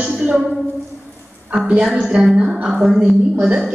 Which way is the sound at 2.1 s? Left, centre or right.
Centre.